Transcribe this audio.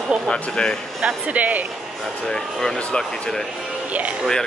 Not today. Not today. Not today. We weren't as lucky today. Yeah. We had